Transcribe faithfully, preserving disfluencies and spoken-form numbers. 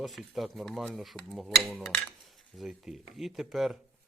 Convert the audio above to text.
Досить так нормально, щоб могло воно зайти. І тепер.